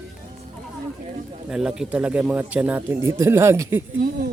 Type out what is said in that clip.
Lalaki talaga yung mga tiyan natin dito lagi.